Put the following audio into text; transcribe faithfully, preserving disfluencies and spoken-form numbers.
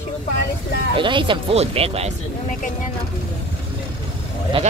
Paalis lang. We're gonna eat some food, breakfast. May kanya, no? Taga.